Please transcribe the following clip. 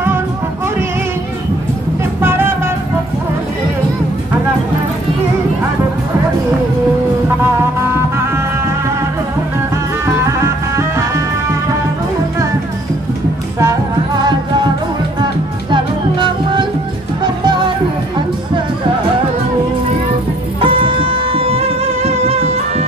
Kukuring di paraban kukuring anak nanti anu kuring. Aluna, aluna, saha jaluna, jaluna mah kembali.